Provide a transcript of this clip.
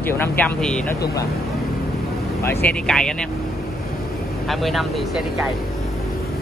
Triệu 500 thì nói chung là phải xe đi cày anh em. 20 năm thì xe đi cày.